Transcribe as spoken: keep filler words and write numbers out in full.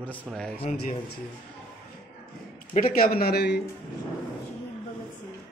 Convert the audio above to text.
बनाया है। हाँ जी, हाँ जी। बेटा, क्या बना रहे हो ये? शहीद भगत सिंह।